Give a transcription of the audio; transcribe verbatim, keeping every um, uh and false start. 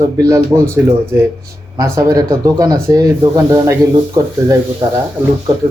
বিল্লাল বলছিল যে মাসাবের একটা দোকান আছে, এই দোকানটা নাকি লুট করতে যাইবো তারা, লুট করতে।